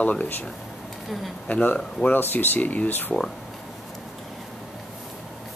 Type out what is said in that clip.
Television. And what else do you see it used for?